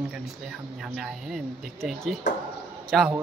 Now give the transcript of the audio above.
करने के लिए हम यहाँ में आए हैं। देखते हैं कि क्या होगा।